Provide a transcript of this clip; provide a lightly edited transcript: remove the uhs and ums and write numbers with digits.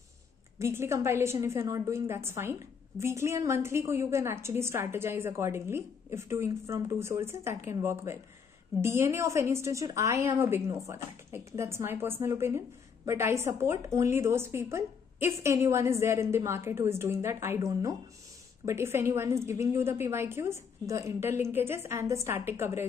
Weekly compilation, if you're not doing, that's fine. Weekly and monthly ko you can actually strategize accordingly. If doing from two sources, that can work well. DNA of any institute, I am a big no for that. Like, that's my personal opinion. But I support only those people. If anyone is there in the market who is doing that, I don't know. But if anyone is giving you the PYQs, the interlinkages and the static coverage.